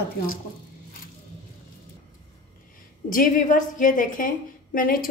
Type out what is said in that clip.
आपको। जी व्यूअर्स, ये देखें मैंने।